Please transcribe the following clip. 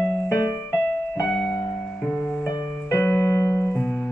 (no speech)